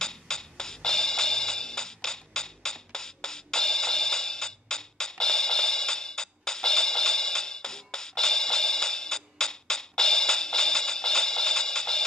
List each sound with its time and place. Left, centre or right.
0.0 s music: centre